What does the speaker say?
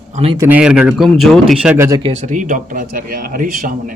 அனைத்து நேயர்களுக்கும் ஜோதிஷ கஜகேசரி டாக்டர் ஆச்சாரியா ஹரீஷ் ராமன்.